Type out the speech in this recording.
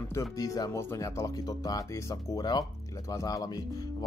Több dízel mozdonyát alakította át Észak-Korea, illetve az állami